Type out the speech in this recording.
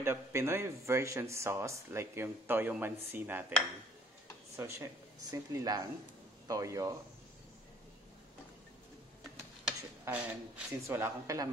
The Pinoy version sauce, like yung toyo mansi natin. So, simple lang, toyo. And since wala akong kalamansi,